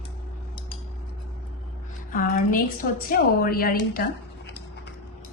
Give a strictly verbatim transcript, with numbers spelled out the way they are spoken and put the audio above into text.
আর next হচ্ছে ওর ইয়ারিংটা।